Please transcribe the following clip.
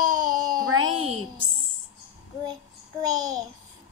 Grapes. Grape.